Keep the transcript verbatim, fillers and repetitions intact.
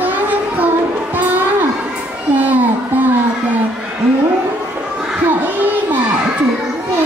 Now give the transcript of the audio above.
Con ta và ta đàn uống, hãy bảo chúng.